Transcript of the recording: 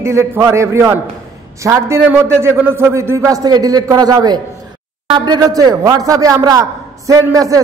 Delete for everyone. 60 দিনের মধ্যে যে কোনো ছবি দুই পাশ থেকে ডিলিট করা যাবে। আপডেট হচ্ছে হোয়াটসঅ্যাপে আমরা সেন্ড মেসেজ।